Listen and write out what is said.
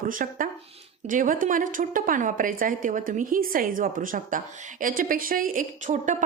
शकता. जेव्हा तुम्हाला छोटं पान वापरायचं आहे तेव्हा तुम्ही ही साईज वापरू शकता. याच्यापेक्षाही एक छोटं.